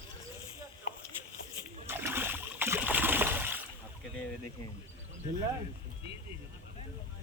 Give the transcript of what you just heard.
হাত কেটে যাবে দেখে।